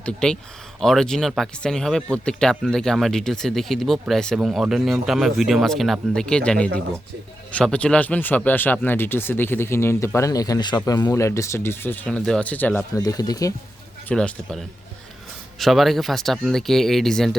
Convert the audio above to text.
প্রত্যেকটাই অরিজিনাল পাকিস্তানি হবে। প্রত্যেকটা আপনাদেরকে আমরা ডিটেলসে দেখিয়ে দিব। প্রাইস এবং অর্ডার নিয়মটা আমরা ভিডিও মাঝখানে আপনাদেরকে জানিয়ে দিব। শপে চলে আসবেন, শপে আসে আপনার ডিটেলসে দেখে দেখে নিয়ে নিতে পারেন। এখানে শপের মূল অ্যাড্রেসটা ডিসক্রিপশনে দেওয়া আছে, চাইলে আপনারা দেখে দেখে চলে আসতে পারেন। সবার আগে ফার্স্ট আপনাদেরকে এই ডিজাইনটা।